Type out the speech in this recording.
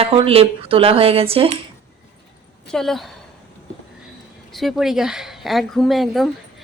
এখন লেপ তোলা হয়ে গেছে, চলো শুয়ে পড়ি গা। এক ঘুমে একদম।